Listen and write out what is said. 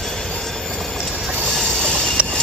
(no speech)